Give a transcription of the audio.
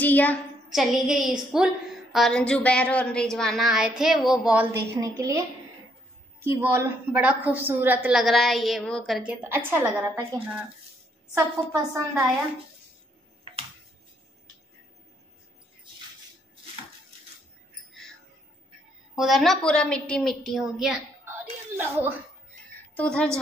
जिया चली गई स्कूल और जुबैर और रिजवाना आए थे वो बॉल देखने के लिए कि बॉल बड़ा खूबसूरत लग रहा है ये वो करके, तो अच्छा लग रहा था कि हाँ सबको पसंद आया। उधर ना पूरा मिट्टी मिट्टी हो गया और अल्लाह हो, तो उधर।